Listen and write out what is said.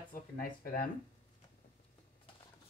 That's looking nice for them.